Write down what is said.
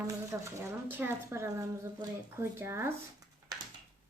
Da koyalım. Kağıt paralarımızı buraya koyacağız.